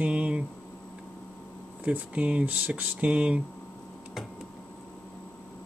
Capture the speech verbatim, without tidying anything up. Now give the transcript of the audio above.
Fifteen, sixteen.